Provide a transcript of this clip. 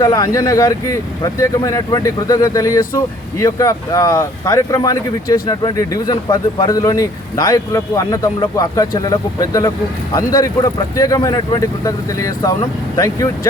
అంజన్న గారికి ప్రత్యేకమైనటువంటి కృతజ్ఞత తెలియజేస్తూ ఈ యొక్క కార్యక్రమానికి విచ్చేసినటువంటి డివిజన్ పరిధిలోని నాయకులకు, అన్నతమ్ములకు, అక్క చెల్లెలకు, పెద్దలకు అందరికీ కూడా ప్రత్యేకమైనటువంటి కృతజ్ఞత తెలియజేస్తా ఉన్నాం. Thank you.